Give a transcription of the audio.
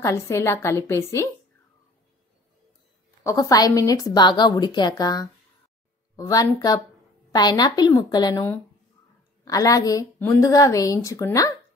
కలిసేలా కలిపేసి ఒక 5 మినిట్స్ బాగా ఉడికాక 1 కప్ పైనాపిల్ ముక్కలను అలాగే ముందుగా వేయించుకున్న